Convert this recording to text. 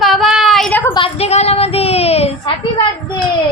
বাবা, এই দেখো বার্থডে গার্ল আমাদের, হ্যাপি বার্থডে।